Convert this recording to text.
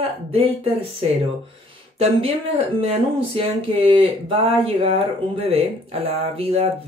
Del tercero. También me anuncian que va a llegar un bebé a la vida.